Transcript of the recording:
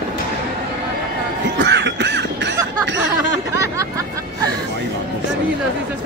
Capito? Sì.